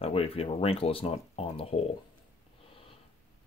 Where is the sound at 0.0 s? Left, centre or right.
Left.